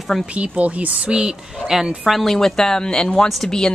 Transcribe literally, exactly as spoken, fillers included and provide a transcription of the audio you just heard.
From people. He's sweet and friendly with them and wants to be in